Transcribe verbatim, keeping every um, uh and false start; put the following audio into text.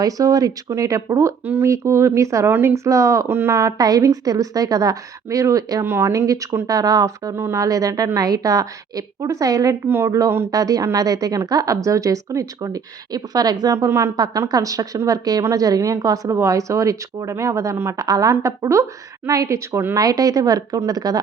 Voice over ఇచ్చుకునేటప్పుడు మీకు మీ సరౌండింగ్స్లో ఉన్న టైమింగ్స్ తెలుస్తాయి కదా. మీరు మార్నింగ్ ఇచ్చుకుంటారా, ఆఫ్టర్నూనా, లేదంటే నైటా, ఎప్పుడు సైలెంట్ మోడ్లో ఉంటుంది అన్నదైతే కనుక అబ్జర్వ్ చేసుకుని ఇచ్చుకోండి. ఇప్పుడు ఫర్ ఎగ్జాంపుల్ మన పక్కన కన్స్ట్రక్షన్ వర్క్ ఏమైనా జరిగినాయి అనుకో, అసలు వాయిస్ ఓవర్ ఇచ్చుకోవడమే అవ్వదన్నమాట. అలాంటప్పుడు నైట్ ఇచ్చుకోండి. నైట్ అయితే వర్క్ ఉండదు కదా.